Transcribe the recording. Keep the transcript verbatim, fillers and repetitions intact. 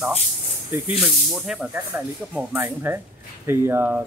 Đó, thì khi mình mua thép ở các cái đại lý cấp một này cũng thế, thì uh,